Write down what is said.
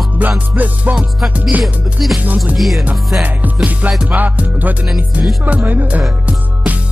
Blunt, Spliffs, Bongs, tranken Bier und befriedigten unsere Gier nach Sex, bis ich pleite war und heute nenne ich sie nicht mal meine Ex.